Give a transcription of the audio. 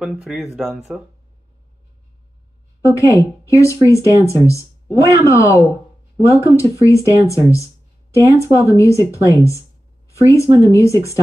Open Freeze Dancer. Okay, here's Freeze Dancers. Whammo! Welcome to Freeze Dancers. Dance while the music plays. Freeze when the music stops.